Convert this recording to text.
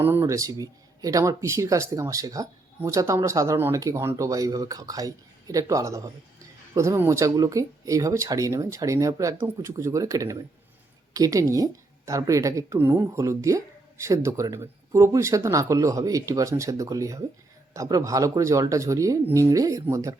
অনন্য রেসিপি। এটা আমার পিসির কাছ থেকে আমার শেখা। মোচা তো আমরা সাধারণ অনেকে ঘন্ট বা এইভাবে খাই, এটা একটু আলাদাভাবে। প্রথমে মোচাগুলোকে এইভাবে ছাড়িয়ে নেবেন। ছাড়িয়ে নেওয়ার পরে একদম কুচু কুচু করে কেটে নেবেন। কেটে নিয়ে তারপরে এটাকে একটু নুন হলুদ দিয়ে সেদ্ধ করে নেবেন। পুরোপুরি সেদ্ধ না করলেও হবে, 80% সেদ্ধ করলেই হবে। তারপরে ভালো করে জলটা ঝরিয়ে নিংড়ে এর মধ্যে।